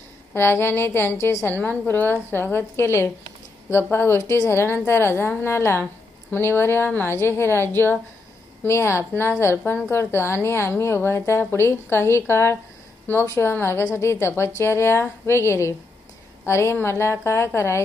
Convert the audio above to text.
राजाने त्यांचे सन्मानपूर्वक स्वागत केले. गप्पा गोष्टी झाल्यानंतर राजा म्हणाला, मुनिवर्य, माझे हे राज्य मी आपणास अर्पण करतो आणि आम्ही उभयता पुढील काही काळ मोक्ष मार्गासाठी तपश्चर्या वगैरे. अरे, मला काय करायचे?